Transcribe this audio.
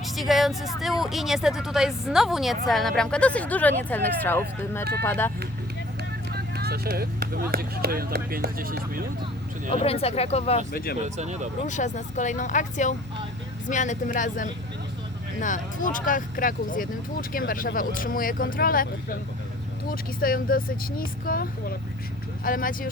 Ścigający z tyłu i niestety tutaj znowu niecelna bramka. Dosyć dużo niecelnych strzałów w tym meczu pada. Stasiek, wy będziecie krzyczeli tam 5-10 minut, czy nie? Obrońca Krakowa Będziemy. Polecenie? Dobra. Rusza z nas kolejną akcją. Zmiany tym razem na tłuczkach. Kraków z jednym tłuczkiem, Warszawa utrzymuje kontrolę. Tłuczki stoją dosyć nisko, ale macie już